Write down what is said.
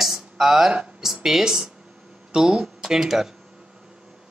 R space 2 enter.